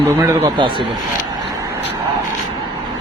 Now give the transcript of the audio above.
15 মিনিটের কথা আছিল।